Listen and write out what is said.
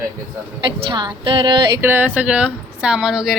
अच्छा, तर इकडं सगळं सामान वगैरे.